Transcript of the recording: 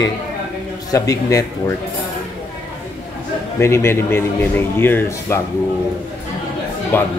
Sa big network, many, many, many, many years bago.